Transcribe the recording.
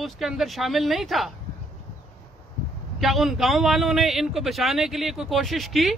के अंदर शामिल नहीं था? क्या उन गांव वालों ने इनको बचाने के लिए कोई कोशिश की?